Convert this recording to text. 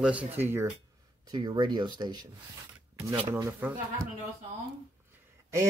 Listen to your radio station. Nothing on the front. Does that happen to know a song?